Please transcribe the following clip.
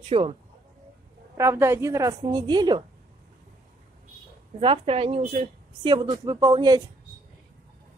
Чем? Правда, один раз в неделю. Завтра они уже все будут выполнять.